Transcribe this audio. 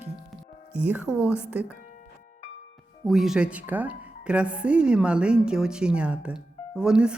І хвостик. У їжачка красиві маленькі оченята. Вони